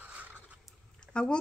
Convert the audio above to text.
I will